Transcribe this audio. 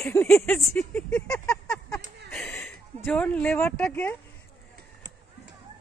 নিয়েছি জন লেবারটাকে।